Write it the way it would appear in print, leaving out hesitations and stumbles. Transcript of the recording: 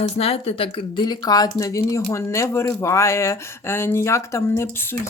Знаєте, так делікатно, він його не вириває, ніяк там не псує.